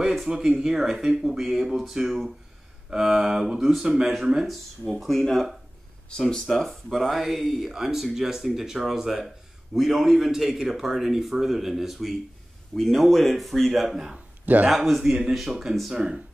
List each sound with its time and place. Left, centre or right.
0.3 s speech: centre
14.4 s speech: right
14.7 s speech: centre
15.9 s speech: centre